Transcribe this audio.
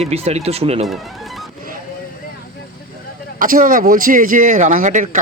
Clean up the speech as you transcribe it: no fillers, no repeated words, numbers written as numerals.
বিস্তারিত শুনে নেব। আচ্ছা দাদা, বলছি এই যে রানাঘাটের